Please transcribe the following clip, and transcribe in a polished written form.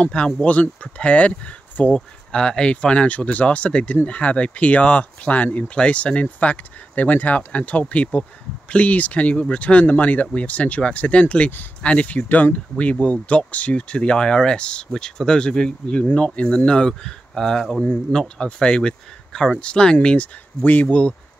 Compound wasn't prepared for a financial disaster. They didn't have a PR plan in place. And in fact, they went out and told people, please, can you return the money that we have sent you accidentally? And if you don't, we will dox you to the IRS, which for those of you not in the know or not au fait with current slang means we will